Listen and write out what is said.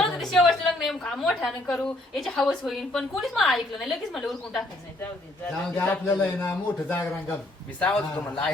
ते शेवटचं लग्न आहे, का मोठ्यानं करू, याची हवस होईन, पण कोणीच मला ऐकलं नाही. लगेच मला उरकून टाकायचं. जाऊ दे, जाऊ दे, आपल्याला आहे ना मोठं जागरण घालू. मी सांगत होतो म्हणलं.